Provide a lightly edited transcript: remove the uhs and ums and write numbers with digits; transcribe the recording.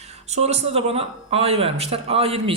Sonrasında da bana A'yı vermişler. A 20.